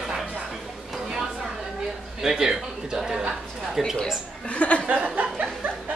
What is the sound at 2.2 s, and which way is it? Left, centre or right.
A man's voice, centre.